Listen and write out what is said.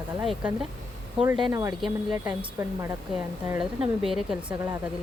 ಯಾಕಂದರೆ whole day ನಾವು ಅಡುಗೆ ಮನೇಲೇ ಟೈಮ್ ಸ್ಪೆಂಡ್ ಮಾಡೋಕ್ಕೆ ಅಂತ ಹೇಳಿದ್ರೆ ನಮಗೆ ಬೇರೆ ಕೆಲಸಗಳಾಗೋದಿಲ್ಲ.